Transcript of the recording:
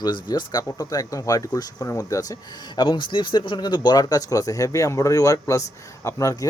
Dress viewers. কাপড়টা তো একদম হোয়াইট গোল্ড শিফনের মধ্যে আছে এবং স্লিভসের পোর্শনে কিন্তু বর্ডার কাজ করা আছে, heavy embroidery work plus আপনার কি।